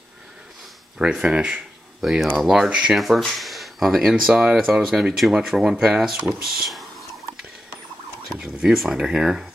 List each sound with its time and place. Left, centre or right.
0.9 s speech: centre
2.7 s speech: centre
3.0 s speech: centre
4.1 s speech: centre
8.4 s speech: centre